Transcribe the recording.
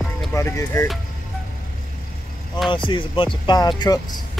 Ain't nobody get hurt. All I see is a bunch of fire trucks.